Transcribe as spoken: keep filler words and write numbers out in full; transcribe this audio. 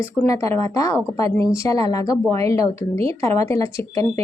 వేసుకున్న తర్వాత ఒక పది నిమిషాలు అలాగా బాయిల్డ్ అవుతుంది. తర్వాత ఇలా చికెన్.